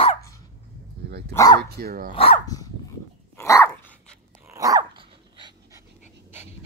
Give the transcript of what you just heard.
You like to play with Kira.